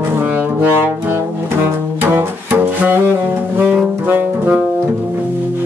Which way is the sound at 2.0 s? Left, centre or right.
Right.